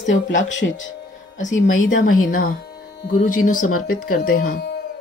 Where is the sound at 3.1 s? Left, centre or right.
Left.